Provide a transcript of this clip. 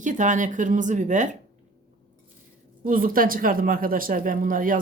2 tane kırmızı biber. Buzluktan çıkardım arkadaşlar ben bunları.